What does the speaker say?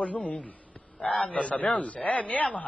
No mundo. Ah, meu Tá sabendo? Deus do céu. É mesmo,